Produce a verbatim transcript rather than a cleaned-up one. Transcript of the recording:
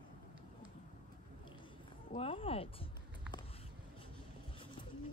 What?